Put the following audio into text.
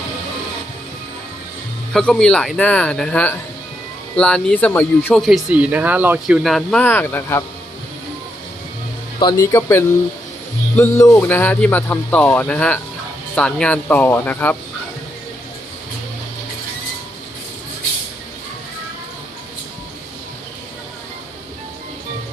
เขาก็มีหลายหน้านะฮะ ร้านนี้สมัยอยู่โชคชัย4นะฮะรอคิวนานมากนะครับ ตอนนี้ก็เป็น รุ่นลูกนะฮะที่มาทำต่อนะฮะสารงานต่อนะครับ